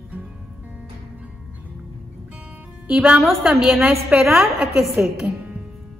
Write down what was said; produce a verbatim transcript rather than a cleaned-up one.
Y vamos también a esperar a que sequen.